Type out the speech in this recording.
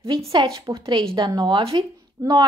27 por 3 dá 9. 9